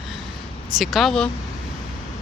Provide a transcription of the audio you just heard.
Цікаво.